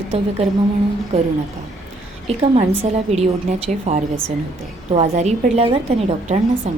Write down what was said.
कर्तव्यकर्म म्हणून करू नका. एका माणसाला विडी ओढण्याचे फार व्यसन होते. तो आजारी पडल्यावर त्याने डॉक्टरांना सांगितले.